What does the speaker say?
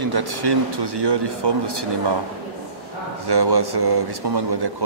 In that film to the early forms of cinema. There was this moment what they call